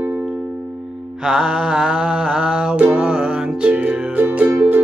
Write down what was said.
I want you.